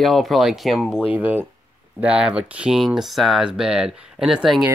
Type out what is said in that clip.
Y'all probably can't believe it that I have a king size bed. And the thing